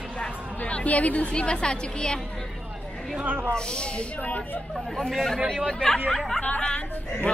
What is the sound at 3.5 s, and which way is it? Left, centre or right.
Speech, centre.